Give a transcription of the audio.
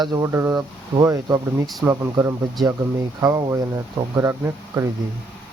Order હોય તો આપણે મિક્સમાં પણ ગરમ ભજીયા ગમે એ ખાવા હોય અને તો ગ્રાહકને કરી દઈએ.